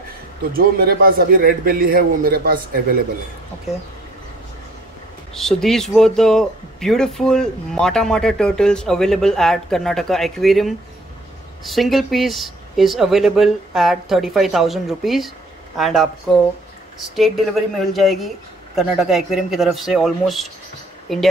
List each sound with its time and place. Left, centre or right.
0.5 s a man's voice: right
5.3 s speech: centre
17.1 s speech: centre